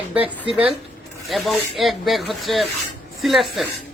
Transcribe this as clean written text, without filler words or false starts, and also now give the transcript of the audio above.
এক bag cement এবং এক ব্যাগ হচ্ছে সিলেট।